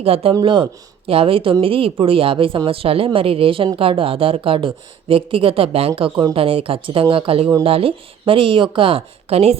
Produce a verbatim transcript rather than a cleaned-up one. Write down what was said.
గతంలో యాభై తొమ్మిది, ఇప్పుడు యాభై సంవత్సరాలే. మరి ration card, Aadhaar card, వ్యక్తిగత బ్యాంక్ అకౌంట్ అనేది ఖచ్చితంగా కలిగి ఉండాలి. మరి ఈ యొక్క కనీస.